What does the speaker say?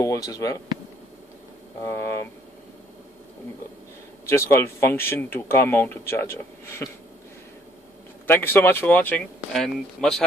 Volts as well. Just called function to car mounted charger. Thank you so much for watching, and must have.